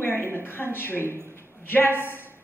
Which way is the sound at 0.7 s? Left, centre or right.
Left.